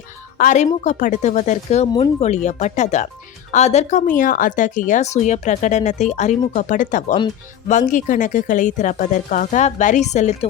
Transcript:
அறிமுகப்படுத்துவதற்கு முன்மொழியப்பட்டது. அதற்கமைய அத்தகைய சுய பிரகடனத்தை அறிமுகப்படுத்தவும் வங்கி கணக்குகளை திறப்பதற்காக வரி செலுத்தும்.